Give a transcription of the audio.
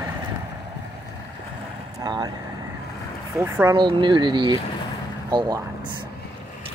Full frontal nudity a lot.